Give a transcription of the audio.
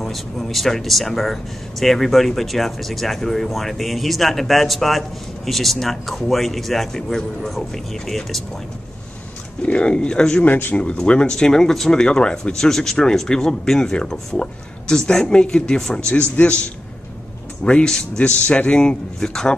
When we started December, say everybody but Jeff is exactly where we want to be. And he's not in a bad spot. He's just not quite exactly where we were hoping he'd be at this point. Yeah, as you mentioned, with the women's team and with some of the other athletes, there's experience. People have been there before. Does that make a difference? Is this race, this setting, the